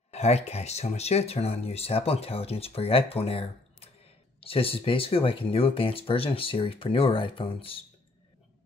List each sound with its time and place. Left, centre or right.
0.1 s speech: left